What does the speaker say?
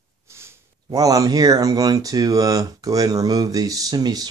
While I'm here, I'm going to go ahead and remove these